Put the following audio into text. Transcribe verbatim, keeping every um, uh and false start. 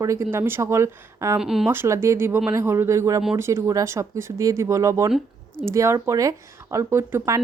পরে কিন্তু আমি সকল মশলা দিয়ে দিব, মানে হলুদের গুঁড়া, মরিচের গুঁড়া সব কিছু দিয়ে দিব, লবণ দেওয়ার পরে অল্প একটু পানি।